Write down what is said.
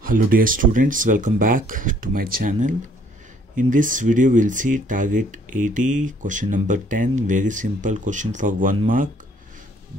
Hello dear students, welcome back to my channel. In this video we'll see target 80, question number 10, very simple question for 1 mark.